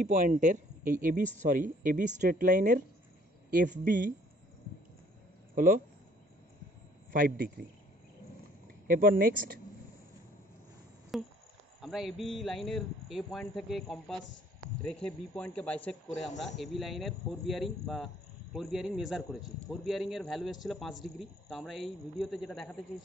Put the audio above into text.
পয়েন্টের এই AB straight লাইনের এফবি হলো 5 ডিগ্রি। এরপর নেক্সট আমরা এবি লাইনের এ পয়েন্ট থেকে কম্পাস রেখে বি পয়েন্টকে বাইসেক্ট করে আমরা এবি লাইনের ফোর বিয়ারিং বা four bearing measure করেছি। ফোর বিয়ারিংয়ের ভ্যালু এসেছিলো 5 ডিগ্রি। তো আমরা এই ভিডিওতে যেটা দেখাতে চেয়েছি।